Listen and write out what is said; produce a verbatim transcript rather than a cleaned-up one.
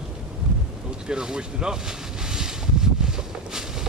So let's get her hoisted up.